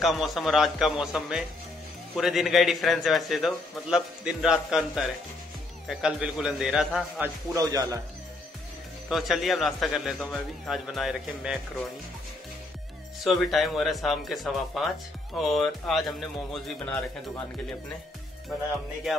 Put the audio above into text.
का मौसम और आज का मौसम में पूरे दिन का ही डिफरेंस है वैसे तो, मतलब दिन रात का अंतर है। कल बिल्कुल अंधेरा था, आज पूरा उजाला है। तो चलिए अब नाश्ता कर लेता हूँ मैं भी। आज बनाए रखे मैक्रोनी। सो अभी टाइम हो रहा है शाम के 5:15 और आज हमने मोमोज भी बना रखे हैं दुकान के लिए अपने। बनाया हमने क्या।